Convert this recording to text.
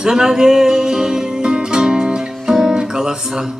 Сыновей. Голоса.